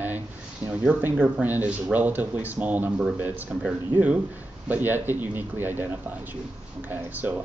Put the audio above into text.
You know, your fingerprint is a relatively small number of bits compared to you, but yet it uniquely identifies you. Okay, so